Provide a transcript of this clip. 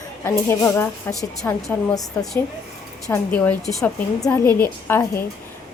आणि हे बघा, असे छान छान मस्त अशी छान दिवाळीची शॉपिंग झालेली आहे.